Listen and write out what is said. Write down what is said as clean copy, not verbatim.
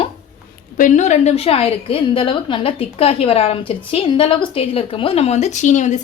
இப்போ இன்னும் 2 நிமிஷம் ஆயிருக்கு. இந்த அளவுக்கு நல்லா திக்காகி வர ஆரம்பிச்சிருச்சு. இந்த அளவுக்கு ஸ்டேஜில் இருக்கும்போது நம்ம வந்து சீனி வந்து